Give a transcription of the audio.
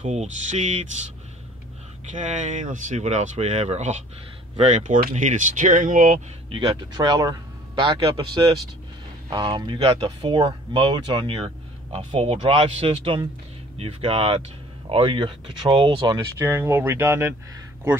Cooled seats. Okay, let's see what else we have here. Oh, very important, heated steering wheel. You got the trailer backup assist. You got the 4 modes on your four-wheel drive system. You've got all your controls on the steering wheel redundant. Of course,